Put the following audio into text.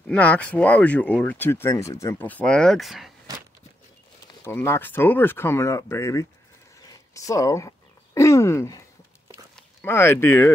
Knox, why would you order two things at Dimple Flags? Well, Knoxtober's coming up, baby. So, my idea